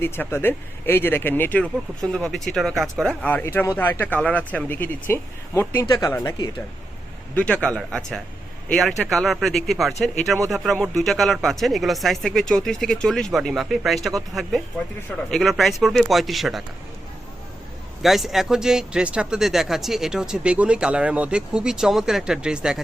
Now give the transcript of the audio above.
দিচ্ছি আপনাদের। এই যে দেখেন, নেটের উপর খুব সুন্দরভাবে ছিটানো কাজ করা। আর এটার মধ্যে আরেকটা কালার আছে, আমি দেখিয়ে দিচ্ছি। মোট তিনটা কালার নাকি এটার? দুইটা কালার। আচ্ছা, এই আরেকটা কালার আপনারা দেখতে পাচ্ছেন। এটার মধ্যে আপনারা মোট দুইটা কালার পাচ্ছেন। এগুলো সাইজ থাকবে 34 থেকে 40 বডি মাপে। প্রাইসটা কত থাকবে? 3500 টাকা। এগুলোর প্রাইস পড়বে 3500 টাকা। গাইস, এখন যে ড্রেসটা আপনাদের দেখাচ্ছি এটা হচ্ছে বেগুনি কালারের মধ্যে খুবই চমৎকার একটা ড্রেস।